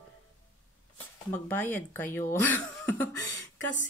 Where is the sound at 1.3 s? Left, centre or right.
Centre.